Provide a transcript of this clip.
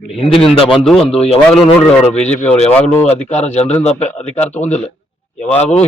ಹಿಂದಿನಿಂದ ಬಂದು ಒಂದು ಯಾವಾಗಲೂ ನೋಡ್ರಿ, ಅವರು ಬಿಜೆಪಿ ಅವರು ಯಾವಾಗಲೂ ಅಧಿಕಾರ ಜನರಿಂದ ಅಧಿಕಾರ ತಗೊಂಡಿಲ್ಲ ಯಾವಾಗಲೂ.